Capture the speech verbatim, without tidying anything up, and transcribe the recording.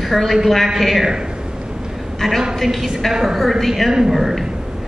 Curly black hair. I don't think he's ever heard the N-word.